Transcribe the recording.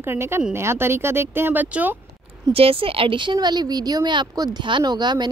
करने का नया तरीका देखते हैं बच्चों। जैसे एडिशन वाली वीडियो में आपको ध्यान होगा, मैंने